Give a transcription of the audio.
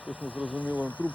Щось незрозуміло, труб.